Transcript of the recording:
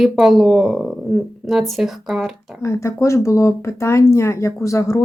Випало на цих картах. Також було питання, яку загрозу.